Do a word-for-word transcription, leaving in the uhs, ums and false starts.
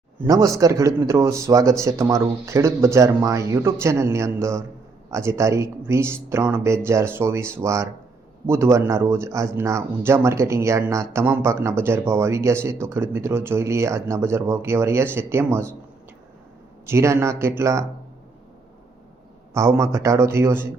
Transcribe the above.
નમસ્કાર ખેડૂત મિત્રો, સ્વાગત છે તમારું ખેડૂત બજારમાં યુટ્યુબ ચેનલની અંદર. આજે તારીખ વીસ ત્રણ બે હજાર ચોવીસ, વાર બુધવારના રોજ આજના ઊંઝા માર્કેટિંગ યાર્ડના તમામ પાકના બજાર ભાવ આવી ગયા છે. તો ખેડૂત મિત્રો, જોઈ લઈએ આજના બજાર ભાવ કેવા રહ્યા છે, તેમજ જીરાના કેટલા ભાવમાં ઘટાડો થયો છે.